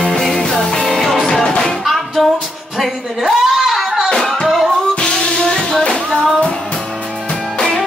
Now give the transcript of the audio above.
I don't play that. Oh, good, good, good, dog.